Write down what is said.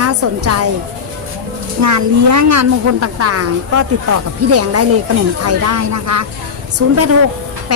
สนใจ งานเลี้ยงงานมงคลต่างๆ ก็ติดต่อกับพี่แดงได้เลยขนมไทยได้นะคะ 086